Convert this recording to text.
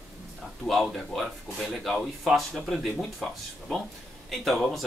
Atual de agora, ficou bem legal e fácil de aprender, muito fácil, tá bom? Então vamos.